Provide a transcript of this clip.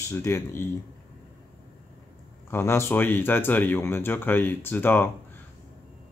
10.1。好，那所以在这里我们就可以知道。